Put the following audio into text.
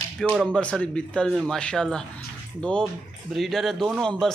Pure अम्बरसरी बीतल में माशाल्लाह। दो ब्रीडर है, दोनों अंबर।